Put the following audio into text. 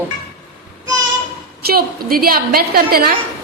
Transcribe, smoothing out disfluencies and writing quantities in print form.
चुप, दीदी अभ्यास करते ना.